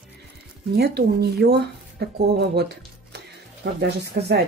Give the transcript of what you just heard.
Нету у нее такого вот, как даже сказать,